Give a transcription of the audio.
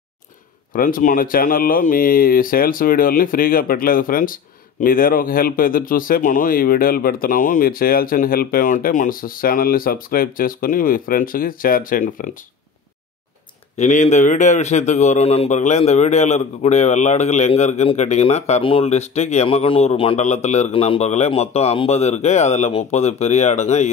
Friends, మన ఛానల్లో మీ sales వీడియోల్ని ఫ్రీగా పెట్టలేదు ఫ్రెండ్స్. మీ దగ్గర ఒక హెల్ప్ ఎదురు చూస్తే మనం ఈ వీడియోలు పెడుతున్నాము. మీరు చేయాల్సిన హెల్ప్ ఏమంటే మన ఛానల్ని సబ్స్క్రైబ్ చేసుకుని మీ ఫ్రెండ్స్కి షేర్ చేయండి ఫ్రెండ్స్. இனி இந்த வீடியோ விஷயத்துக்கு வரும் நண்பர்களே. இந்த வீடியோவில் இருக்கக்கூடிய வெள்ளாடுகள் எங்கே இருக்குன்னு கேட்டிங்கன்னா கர்னூல் டிஸ்ட்ரிக்ட் எம்மிகனூர் மண்டலத்தில் இருக்குது நண்பர்களே. மொத்தம் 50 இருக்குது. அதில் 30 பெரிய ஆடுங்க.